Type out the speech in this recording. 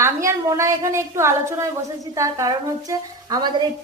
আমি আর মোনা এখানে একটু আলোচনায় বসেছি, তার কারণ হচ্ছে আমাদের এই